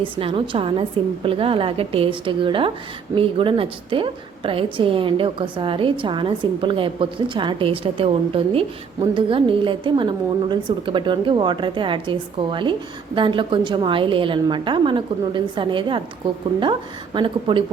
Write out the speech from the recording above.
చేసినాను. చాలా సింపుల్గా అలాగే టేస్ట్ కూడా మీకు కూడా నచ్చితే ట్రై చేయండి ఒకసారి. చాలా సింపుల్గా అయిపోతుంది, చాలా టేస్ట్ అయితే ఉంటుంది. ముందుగా నీళ్ళైతే మనము నూడిల్స్ ఉడకబెట్టడానికి వాటర్ అయితే యాడ్ చేసుకోవాలి. దాంట్లో కొంచెం ఆయిల్ వేయాలన్నమాట. మనకు నూడిల్స్ అనేది అతుక్కోకుండా మనకు పొడి.